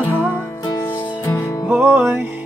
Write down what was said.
Lost boy.